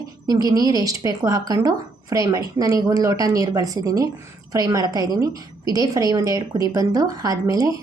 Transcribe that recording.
ನಿಮಗೆ ನೀರು ಎಷ್ಟು ಬೇಕು ಹಾಕ್ಕೊಂಡು ಫ್ರೈ ಮಾಡಿ. ನಾನೀಗ ಒಂದು ಲೋಟ ನೀರು ಬಳಸಿದ್ದೀನಿ, ಫ್ರೈ ಮಾಡ್ತಾಯಿದ್ದೀನಿ. ಇದೇ ಫ್ರೈ ಒಂದೆರಡು ಕುದಿ ಬಂದು ಆದಮೇಲೆ.